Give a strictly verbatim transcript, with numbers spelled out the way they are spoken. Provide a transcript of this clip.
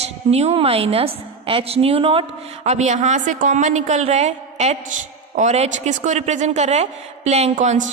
Nu minus h nu naught. अब यहाँ से कॉमन निकल रहा है एच, और एच किसको रिप्रेजेंट कर रहा है? Planck constant.